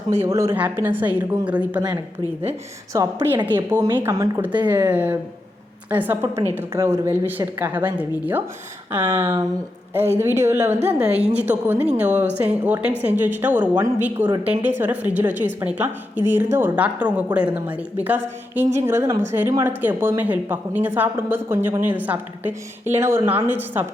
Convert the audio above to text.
எவ்வளோ ஒரு ஹாப்பினஸ்ஸாக இருக்குங்கிறது இப்போ தான் எனக்கு புரியுது. ஸோ அப்படி எனக்கு எப்போவுமே கமெண்ட் கொடுத்து சப்போர்ட் பண்ணிகிட்டு இருக்கிற ஒரு வெல்விஷருக்காக தான் இந்த வீடியோ. இந்த வீடியோவில் வந்து அந்த இஞ்சி தொக்கு வந்து நீங்கள் ஒரு டைம் செஞ்சு வச்சுட்டா ஒரு 1 வீக், ஒரு 10 டேஸ் வரை ஃப்ரிட்ஜில் வச்சு யூஸ் பண்ணிக்கலாம். இது இருந்த ஒரு டாக்டர் உங்கள் கூட இருந்த மாதிரி. Because இஞ்சிங்கிறது நம்ம செரிமானத்துக்கு எப்போதுமே ஹெல்ப் ஆகும். நீங்கள் சாப்பிடும்போது கொஞ்சம் கொஞ்சம் இதை சாப்பிட்டுக்கிட்டு, இல்லைன்னா ஒரு நான்வெஜ் சாப்பிட்டு.